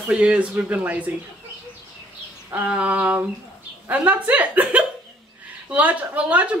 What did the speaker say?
For years we've been lazy. And that's it. Elijah.